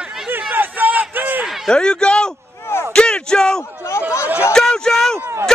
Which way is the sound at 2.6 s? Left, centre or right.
Left.